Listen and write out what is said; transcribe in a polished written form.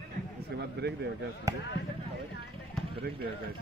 इसके बाद ब्रेक देगा क्या सीधे? ब्रेक देगा क्या?